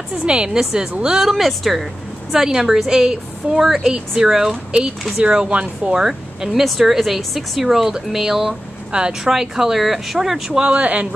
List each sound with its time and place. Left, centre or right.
0.2 s speech: centre
1.2 s speech: centre
6.0 s speech: centre
8.9 s speech: centre
9.3 s speech: centre; by 11.1 s right